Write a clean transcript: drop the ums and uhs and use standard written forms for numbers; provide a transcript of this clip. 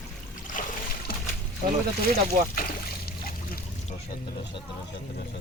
17, 17, 17।